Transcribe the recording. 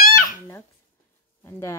Lux. And